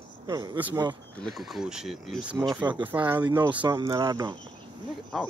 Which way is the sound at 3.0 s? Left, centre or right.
Centre.